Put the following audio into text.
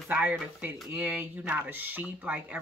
Desire to fit in. You're not a sheep like